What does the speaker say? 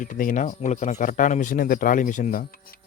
இருந்தீங்கன்னா உங்களுக்கான கரெக்டான மிஷின் இந்த ட்ராலி மிஷின் தான்.